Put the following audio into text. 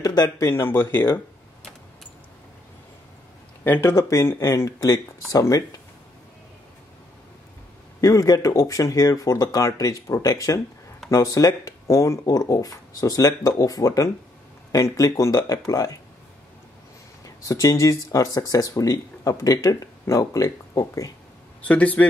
Enter that PIN number here. Enter the PIN and click submit. You will get the option here for the cartridge protection. Now select on or off. So select the off button and click on the apply. So changes are successfully updated. Now click OK. So this way